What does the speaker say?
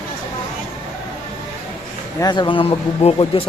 Yan, sa mga magbubuko juice.